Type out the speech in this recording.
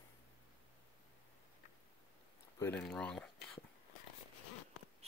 Put in wrong.